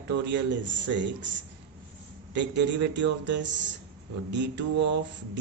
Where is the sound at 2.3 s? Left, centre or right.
Right.